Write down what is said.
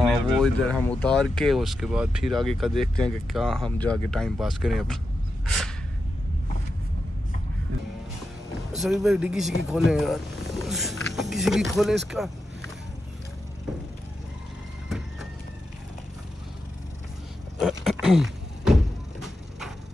वो इधर हम उतार के उसके बाद फिर आगे का देखते हैं कि क्या हम जाके टाइम पास करें अपना। सभी भाई डिग्गी शिग्गी खोलें यार, डिग्गी शिग्गी खोलें इसका।